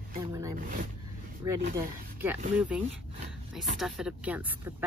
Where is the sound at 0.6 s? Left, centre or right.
Right.